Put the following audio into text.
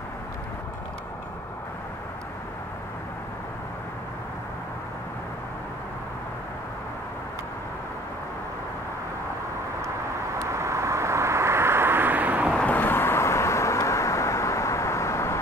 (no speech)